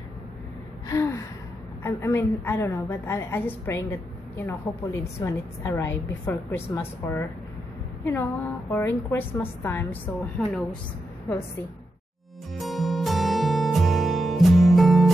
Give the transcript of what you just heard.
I mean, I don't know, but I just praying that, you know, hopefully this one it's arrived before Christmas, or, you know, or in Christmas time. So who knows, we'll see.